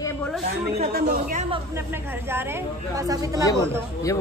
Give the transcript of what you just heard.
ये बोलो शूट खत्म हो गया, हम अपने अपने घर जा रहे हैं, बस अब इतना बोल दो।